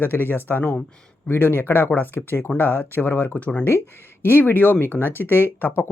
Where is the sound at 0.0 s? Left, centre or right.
Left.